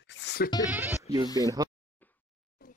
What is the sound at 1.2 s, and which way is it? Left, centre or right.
Speech, centre.